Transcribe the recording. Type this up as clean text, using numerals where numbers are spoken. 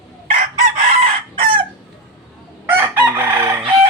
Pakinggan ko.